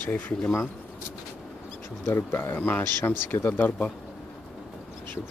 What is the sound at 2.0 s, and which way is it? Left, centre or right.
Speech, left.